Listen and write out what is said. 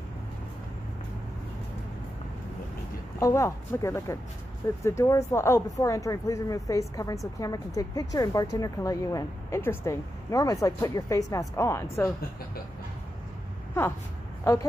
Let me get the. Oh, wow. Look at. The door is locked. Oh, before entering, please remove face covering so camera can take picture and bartender can let you in. Interesting. Normally it's like put your face mask on. So, huh. Okay.